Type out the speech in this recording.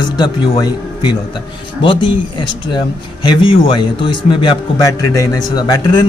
Up UI feel होता है। बहुत ही हैवी UI है। तो इसमें भी आपको बैटरी ड्रेन